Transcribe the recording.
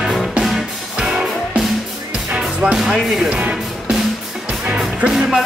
Es waren einige. Können wir mal